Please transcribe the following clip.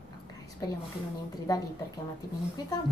Ok, speriamo che non entri da lì perché è un attimino inquietante.